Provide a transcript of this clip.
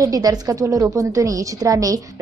రెడ్డి దర్శకత్వంలో రూపొందుతున్న ఈ చిత్రాన్ని